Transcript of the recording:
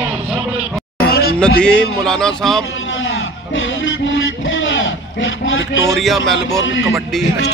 Nadeem Maulana Sahib, Victoria Melbourne kabaddi.